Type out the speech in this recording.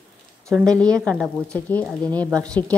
ചുണ്ടെലിയെ കണ്ട പൂച്ചയ്ക്ക് അതിനെ ഭക്ഷിക്കാൻ.